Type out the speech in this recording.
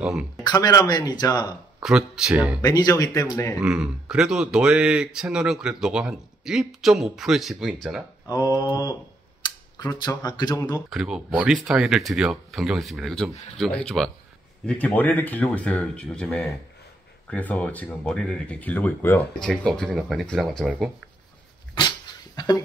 카메라맨이자 그렇지. 그냥 매니저이기 때문에. 그래도 너의 채널은 그래도 너가 한 1.5%의 지분이 있잖아? 그렇죠. 한 그 정도? 그리고 머리 스타일을 드디어 변경했습니다. 이거 좀 해줘봐. 이렇게 머리를 기르고 있어요, 요즘에. 그래서 지금 머리를 이렇게 기르고 있고요. 제이슨 어떻게 생각하니? 부담 갖지 말고. 아니.